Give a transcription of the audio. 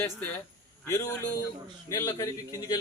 చేస్తే ఎరువులు నీళ్ళ కలిపి కిందికి.